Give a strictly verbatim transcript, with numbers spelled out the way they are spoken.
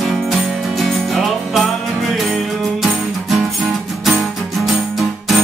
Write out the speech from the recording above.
Up by the rim.